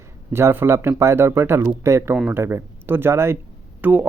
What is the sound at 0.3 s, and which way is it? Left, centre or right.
Speech, right.